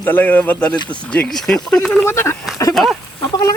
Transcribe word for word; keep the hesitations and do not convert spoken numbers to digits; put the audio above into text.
Talaga naman nito si Jigs. Napakalaki ng mata. Napakalaki.